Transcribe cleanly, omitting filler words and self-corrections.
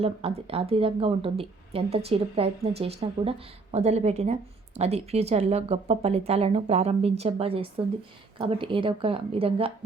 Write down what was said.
అతీతంగా ఉంటుంది. ఎంత చిరు ప్రయత్నం చేసినా కూడా మొదలుపెట్టిన అది ఫ్యూచర్లో గొప్ప ఫలితాలను ప్రారంభించబజేస్తుంది. కాబట్టి ఏదో ఒక విధంగా.